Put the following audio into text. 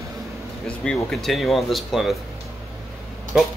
Because we will continue on this Plymouth. Oh,